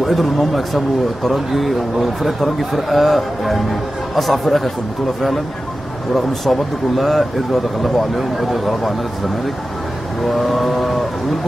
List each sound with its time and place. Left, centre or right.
0.0 s speech: centre
6.1 s speech: centre
10.2 s speech: centre